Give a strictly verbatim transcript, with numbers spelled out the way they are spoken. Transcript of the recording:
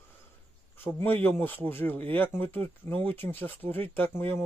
Щоб ми йому служили. І як ми тут научимося служити, так ми йому.